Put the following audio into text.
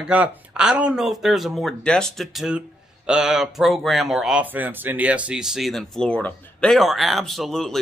God, I don't know if there's a more destitute program or offense in the SEC than Florida. They are absolutely